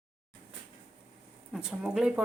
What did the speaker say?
আচ্ছা, মোগলাই।